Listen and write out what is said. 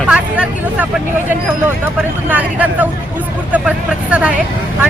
5000 किलोचं आपण नियोजन ठेवलं होतं, परंतु नागरिकांचा उत्स्फूर्त प्रतिसाद आहे. आणि